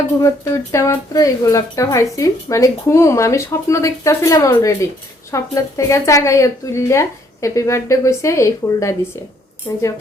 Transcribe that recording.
ঘুমাতে উঠতে মাত্র এই গোলাপটা পাইছি, মানে ঘুম আমি স্বপ্ন দেখতেছিলাম অলরেডি, স্বপ্নের থেকে জাগাইয়া তুললিয়া হ্যাপি বার্থডে কইছে, এই ফুলটা দিছে।